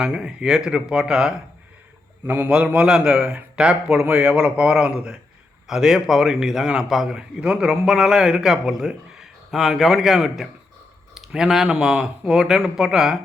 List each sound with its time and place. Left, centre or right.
0.0 s a man's voice: centre
2.2 s a man's voice: right
2.5 s a man's voice: centre